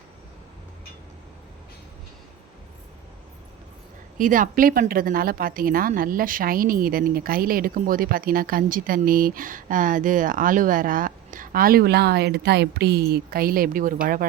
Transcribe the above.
இது அப்ளை பண்ணுறதுனால பார்த்தீங்கன்னா நல்ல ஷைனிங். இதை நீங்கள் கையில் எடுக்கும்போதே பார்த்தீங்கன்னா கஞ்சி தண்ணி, அது ஆலுவேரா, ஆலிவ்லாம் எடுத்தால் எப்படி கையில் எப்படி ஒரு வழ.